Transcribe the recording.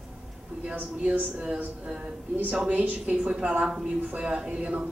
Porque as gurias, inicialmente, quem foi para lá comigo foi a Helena.